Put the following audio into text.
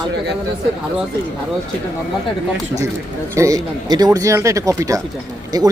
হালকা কালার আছে, গাঢ় আছে, এই গাঢ় হচ্ছে এটা নরমালটা, এটা কপিটা। জি জি, এটা অরিজিনালটা, এটা কপিটা। কপিটা, হ্যাঁ।